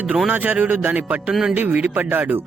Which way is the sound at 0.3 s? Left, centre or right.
Right.